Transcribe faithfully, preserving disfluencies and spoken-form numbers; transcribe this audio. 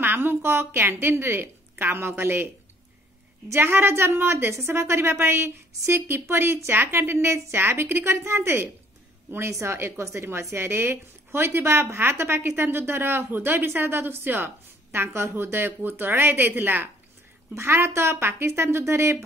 ମାମୁଁଙ୍କ କ୍ୟାଣ୍ଟିନରେ କାମ କଲେ। ଯାହାର ଜନ୍ମ ଦେଶ ସେବା କରିବା ପାଇଁ, ସେ କିପରି ଚା କ୍ୟାଣ୍ଟିନରେ ଚା ବିକ୍ରି କରିଥାନ୍ତେ? ଉଣେଇଶହ ଏକସ୍ତରୀ ମସିହାରେ ହୋଇଥିବା ଭାରତ ପାକିସ୍ତାନ ଯୁଦ୍ଧର ହୃଦୟ ବିଷାଦ ଦୃଶ୍ୟ ତାଙ୍କ ହୃଦୟକୁ ତରଳାଇ ଦେଇଥିଲା। ଭାରତ ପାକିସ୍ତାନ ଯୁଦ୍ଧରେ।